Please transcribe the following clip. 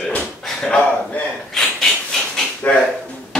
Ah, man. That.